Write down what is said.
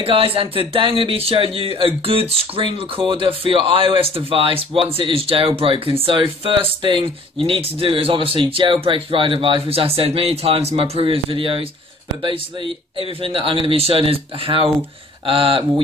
Guys, and today I'm going to be showing you a good screen recorder for your iOS device once it is jailbroken. So first thing you need to do is obviously jailbreak your iDevice, which I said many times in my previous videos, but basically everything that I'm going to be showing is how